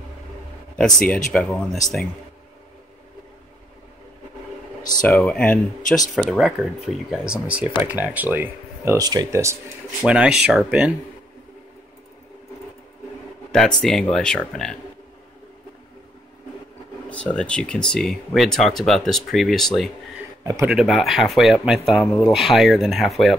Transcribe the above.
That's the edge bevel on this thing. So, and just for the record for you guys, let me see if I can actually illustrate this. When I sharpen, that's the angle I sharpen at, so that you can see. We had talked about this previously. I put it about halfway up my thumb, a little higher than halfway up.